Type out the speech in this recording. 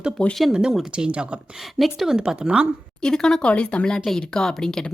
Position வந்து உங்களுக்கு change ஆகும். நெக்ஸ்ட் வந்து பார்த்தோம்னா, இதுக்கான காலேஜ் தமிழ்நாட்டில் இருக்கா அப்படின்னு கேட்டோம்னா.